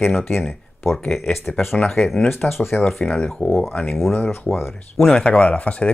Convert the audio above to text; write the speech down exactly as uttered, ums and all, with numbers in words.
No tiene, porque este personaje no está asociado al final del juego a ninguno de los jugadores. Una vez acabada la fase de